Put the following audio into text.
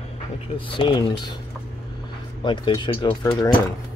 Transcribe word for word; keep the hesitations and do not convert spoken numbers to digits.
It just seems like they should go further in.